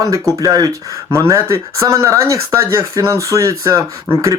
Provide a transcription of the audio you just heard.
Купляють монети. Саме на ранніх стадіях фінансується.